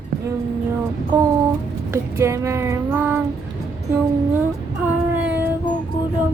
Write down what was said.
665 백제멸망, 668 고구려.